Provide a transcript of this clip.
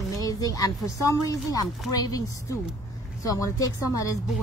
Amazing. And for some reason, I'm craving stew. So I'm going to take some of this bone.